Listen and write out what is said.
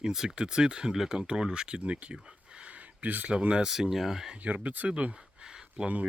Інсектицид для контролю шкідників. Після внесення гербіциду планую.